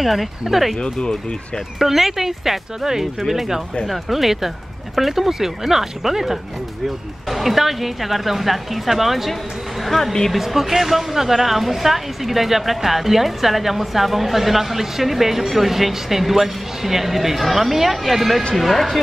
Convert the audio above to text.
Legal, né? Adorei. Museu do Inseto. Planeta Inseto, adorei. Foi bem legal. Não, é Planeta. É Planeta Museu. Não, acho que é Planeta. Museu do Inseto. Então, gente, agora estamos aqui, sabe onde? Habib's, porque vamos agora almoçar e em seguida a gente vai pra casa. E antes de almoçar, vamos fazer nossa listinha de beijo, porque hoje a gente tem duas listinhas de beijo. Uma minha e a do meu tio, né, tio?